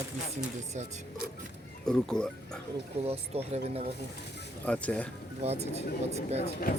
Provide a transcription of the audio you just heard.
80. Рукола. Рукола 100 гривень на вагу. А це? 20, 25.